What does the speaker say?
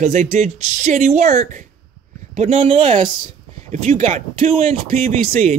Because they did shitty work. But nonetheless, if you got 2-inch PVC and